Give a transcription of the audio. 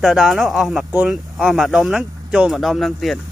ទៅដល់នោះអស់មួយគល់អស់មួយដុំហ្នឹងចូលមួយដុំហ្នឹងទៀត។